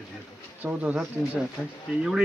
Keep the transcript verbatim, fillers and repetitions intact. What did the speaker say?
चौध हजार तिन सय अट्ठाइस। एउटै।